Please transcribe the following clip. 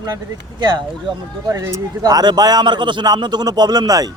আরে ভাই আমার কথা শুনে, আপনার তো কোনো প্রবলেম নাই।